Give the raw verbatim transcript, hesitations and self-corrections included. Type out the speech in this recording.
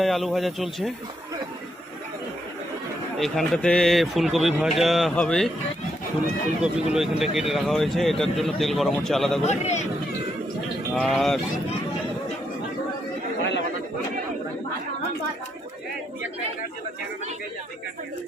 আলু ভাজা চলছে। এখানটাতে ফুলকপি ভাজা হবে। ফুল ফুলকপিগুলো এখানটা কেটে রাখা হয়েছে, এটার জন্য তেল গরম হচ্ছে আলাদা করে। আর।